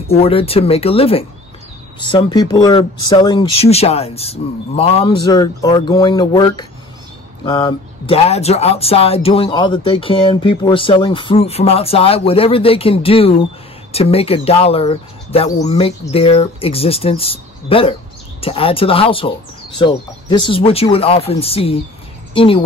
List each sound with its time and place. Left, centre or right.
0.1 s speech: centre